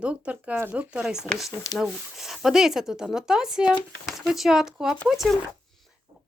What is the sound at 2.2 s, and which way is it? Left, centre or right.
Speech, centre.